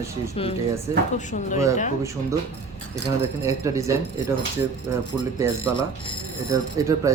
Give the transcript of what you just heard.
শীষ দুইটাই আছে। খুব সুন্দর এটা। খুবই সুন্দর। এখানে দেখেন একটা ডিজাইন, এটা হচ্ছে ফুললি প্যাচবালা। এটার প্রাইস।